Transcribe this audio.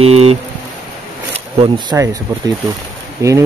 bonsai seperti itu. Ini.